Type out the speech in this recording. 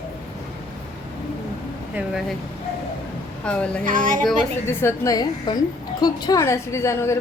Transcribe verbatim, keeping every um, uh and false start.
हे बघा, हे हा वाला, हे व्यवस्थित दिसत नाही, पण खूप छान अशी डिझाईन वगैरे.